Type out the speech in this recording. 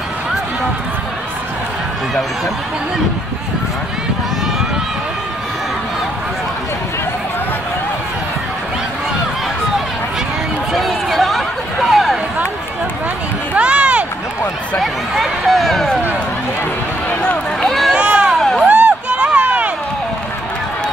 Is that what he said? Please get off the court. I'm still running. Run! Number one, second one. Yeah! Woo! Get ahead!